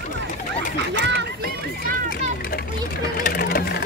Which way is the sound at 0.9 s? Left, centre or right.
Right.